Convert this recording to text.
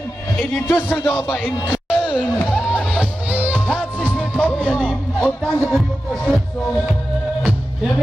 In die Düsseldorfer in Köln. Herzlich willkommen, ihr Lieben, und danke für die Unterstützung.